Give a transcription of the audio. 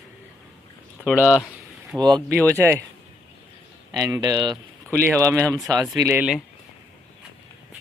थोड़ा वॉक भी हो जाए एंड खुली हवा में हम सांस भी ले लें।